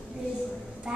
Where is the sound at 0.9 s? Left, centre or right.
Centre.